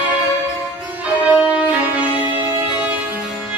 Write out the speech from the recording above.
(no speech)